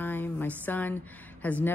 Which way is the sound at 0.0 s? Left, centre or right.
Centre.